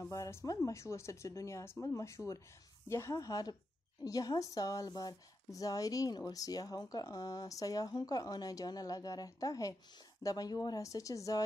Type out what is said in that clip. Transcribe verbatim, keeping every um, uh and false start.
भरस मज मशहूर, सारसी दुनियाहस मज मशहूर। यहाँ हर यहाँ साल भर ज़ायरीन और सियाहों का सयाहों का आना जाना लगा रहता है। दपान योर हसा।